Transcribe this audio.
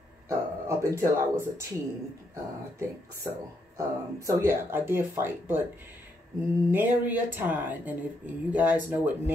Up until I was a teen, I think so. So yeah, I did fight, but nary a time, and if you guys know what